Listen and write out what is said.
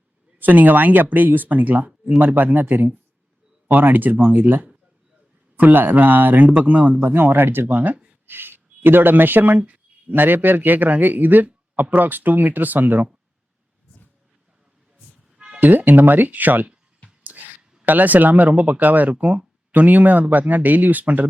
So நீங்கள் வாங்கி அப்படியே யூஸ் பண்ணிக்கலாம். இந்த மாதிரி பார்த்தீங்கன்னா தெரியும், ஓரம் அடிச்சிருப்பாங்க. இதில் ஃபுல்லாக ரெண்டு பக்கமே வந்து பார்த்தீங்கன்னா ஓரம் அடிச்சிருப்பாங்க. இதோட மெஷர்மெண்ட் நிறைய பேர் கேட்குறாங்க. இது அப்ராக்ஸ் 2 மீட்டர்ஸ் வந்துடும். இது இந்த மாதிரி ஷால். கலர்ஸ் எல்லாமே ரொம்ப பக்காவாக இருக்கும். துணியுமே வந்து பார்த்தீங்கன்னா டெய்லி யூஸ் பண்ணுறது.